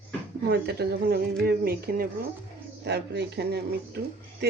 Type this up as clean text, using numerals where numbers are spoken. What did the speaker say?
ময়দাটা যখন আমি এভাবে মেখে নেব, তারপরে এখানে আমি একটু তেল।